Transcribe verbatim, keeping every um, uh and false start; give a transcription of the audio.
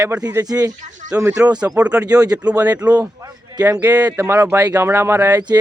થઈ જશે. તો મિત્રો, સપોર્ટ કરજો જેટલું બને એટલું, કેમ કે તમારો ભાઈ ગામડામાં રહે છે.